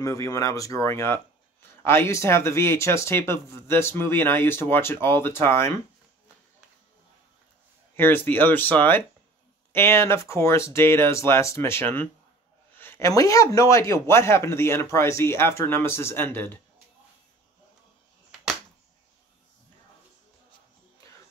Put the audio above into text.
Movie when I was growing up. I used to have the VHS tape of this movie, and I used to watch it all the time. Here's the other side. And, of course, Data's Last Mission. And we have no idea what happened to the Enterprise E after Nemesis ended.